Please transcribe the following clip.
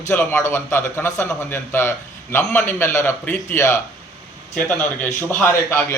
ಉಜ್ವಲ ಮಾಡುವಂತಾದ ಕನಸನ್ನು ಹೊಂದಂತ ನಮ್ಮ ನಿಮ್ಮೆಲ್ಲರ ಪ್ರೀತಿಯ ಚೇತನ್ ಅವರಿಗೆ ಶುಭ ಹಾರೈಕೆ ಆಗಲಿ.